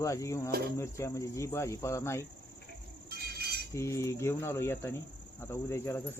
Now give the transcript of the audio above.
भाजी घेऊन आलो, मिरच्या, म्हणजे जी भाजीपाला नाही ती घेऊन आलो येताना. आता उद्याच्याला कसं.